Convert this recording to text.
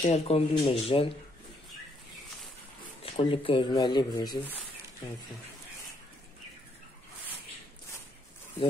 لكم بالمجان، تقول لك جمع اللي بغيتي. هكا.